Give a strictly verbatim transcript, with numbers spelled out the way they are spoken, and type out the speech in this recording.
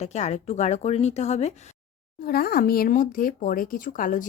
এটাকে আরেকটু গাঢ় করে নিতে হবে। বন্ধুরা, আমি এর মধ্যে পরে কিছু কালো।